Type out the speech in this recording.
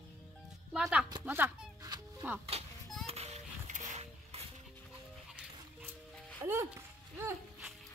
មកតាមកតាមកលឿនលឿន។